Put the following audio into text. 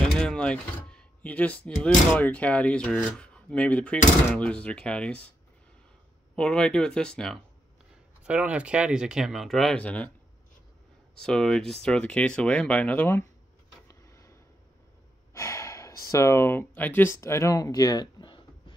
And then like you lose all your caddies, or maybe the previous owner loses their caddies. What do I do with this now? If I don't have caddies, I can't mount drives in it. So I just throw the case away and buy another one? So I don't get.